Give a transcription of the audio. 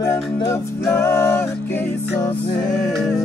Open the floodgates of heaven.